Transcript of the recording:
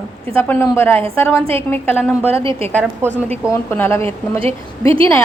तिचा पण नंबर आहे. सर्वांचा एकमेकाला नंबर देते, कारण फौजमध्ये कोण कोणाला भेट म्हणजे भीती नाही.